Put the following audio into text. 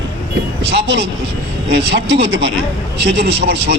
সফল সার্থক হতে পারে, সেজন্য সবার।